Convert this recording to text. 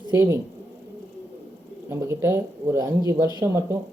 Saving நம்மக்கிட்ட ஒரு 5 வருஷம் மட்டும்.